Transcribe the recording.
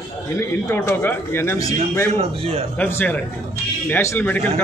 In టోటోగా NMC మేము రద్దు చేయాలండి. National medical.